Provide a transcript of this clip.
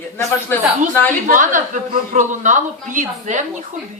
Неважливо. З уст Навіть на Івана пролунало підземні ходи.